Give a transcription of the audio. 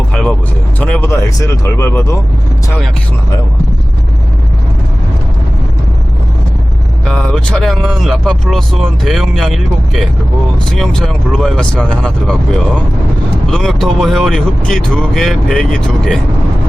밟아보세요. 전에보다 엑셀을 덜 밟아도 차가 그냥 계속 나가요. 막. 자, 이 차량은 라파 플러스 원 대용량 7개, 그리고 승용차용 블루바이가스가 하나 들어갔고요. 무동력 터보 회오리 흡기 2개, 배기 2개.